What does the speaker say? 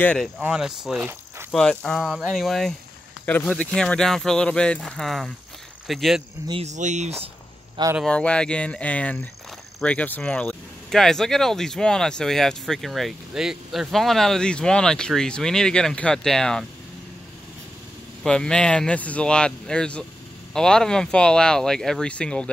Get it, honestly. But anyway, gotta put the camera down for a little bit to get these leaves out of our wagon and rake up some more leaves. Guys, look at all these walnuts that we have to freaking rake. They're falling out of these walnut trees. We need to get them cut down. But man, this is a lot. There's a lot of them fall out like every single day.